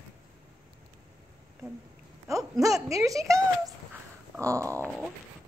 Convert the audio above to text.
Oh, look, there she goes. Oh.